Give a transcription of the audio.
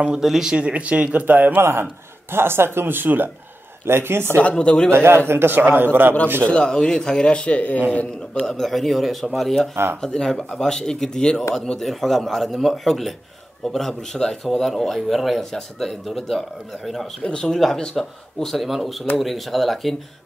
Maxamuud dhaliisheedii cid sheegi kartaa ma lahan, taa asaa ka mas-uula, laakiinse Hadda waxaad moodaa weliba dagaalkan ka soconaya baraha bulshada, weliba taageerayaasha madaxweynihii hore ee Soomaaliya hadda inay baasha ay gediyeen oo aad moodo in xoogaa mucaaradnimo xog leh oo baraha bulshada ay ka wadaan oo ay weerarayaan siyaasadda ee dowladda madaxweynaha cusub, inkastoo weliba xafiiska uusan imaan, uusan la wareegin shaqada, laakiin.